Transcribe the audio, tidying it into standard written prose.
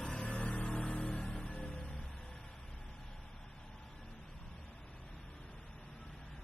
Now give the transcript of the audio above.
(no speech)